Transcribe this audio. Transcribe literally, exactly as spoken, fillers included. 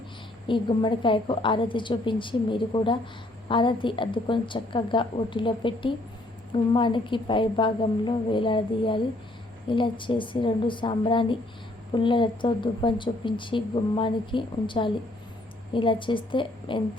ఈ గుమ్మడికాయకు ఆరతి చూపించి మీరు కూడా ఆరతి అద్దుకొని చక్కగా ఒట్టిలో పెట్టి గుమ్మానికి పై భాగంలో వేలాడదీయాలి. ఇలా చేసి రెండు సాంబ్రాణి పుల్లలతో ధూపం చూపించి గుమ్మానికి ఉంచాలి. ఇలా చేస్తే ఎంత.